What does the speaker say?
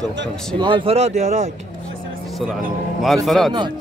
56. مع الفراد يا راجل. الصلاة على النبي. مع الفرادي.